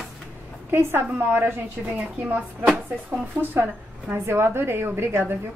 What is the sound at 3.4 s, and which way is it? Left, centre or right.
Speech, right.